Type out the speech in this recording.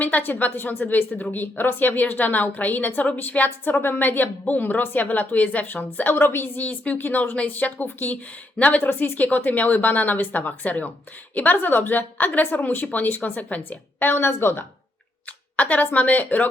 Pamiętacie 2022? Rosja wjeżdża na Ukrainę, co robi świat, co robią media? Bum, Rosja wylatuje zewsząd. Z Eurowizji, z piłki nożnej, z siatkówki. Nawet rosyjskie koty miały bana na wystawach, serio. I bardzo dobrze, agresor musi ponieść konsekwencje. Pełna zgoda. A teraz mamy rok.